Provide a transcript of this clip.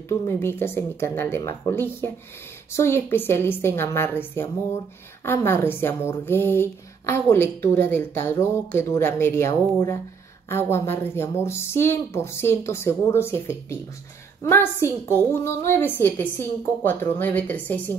Tú me ubicas en mi canal de Majoligia. Soy especialista en amarres de amor, amarres de amor gay, hago lectura del tarot que dura media hora, hago amarres de amor 100% seguros y efectivos. Más 519754936.